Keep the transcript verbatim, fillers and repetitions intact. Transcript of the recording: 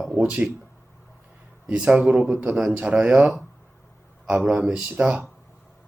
오직 이삭으로부터 난 자라야 아브라함의 씨다.